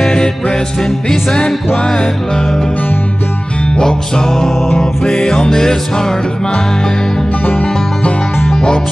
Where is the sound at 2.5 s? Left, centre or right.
Centre.